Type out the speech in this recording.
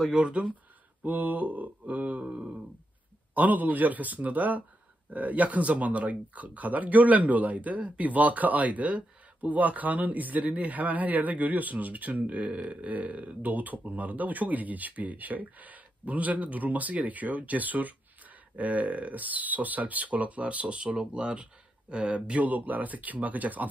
Gördüm. Bu Anadolu coğrafyasında da yakın zamanlara kadar görülen bir olaydı. Bir vakaydı. Bu vakanın izlerini hemen her yerde görüyorsunuz bütün Doğu toplumlarında. Bu çok ilginç bir şey. Bunun üzerinde durulması gerekiyor. Cesur sosyal psikologlar, sosyologlar, biyologlar, artık kim bakacak,